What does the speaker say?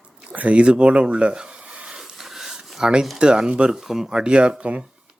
இதுபோல உள்ள அனைத்து அன்பர்க்கும் அடியார்க்கும்.